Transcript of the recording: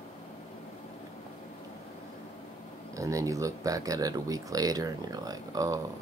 And then you look back at it a week later and you're like, oh,